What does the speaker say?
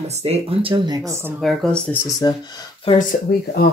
Namaste. Until next time, Virgos. This is the first week of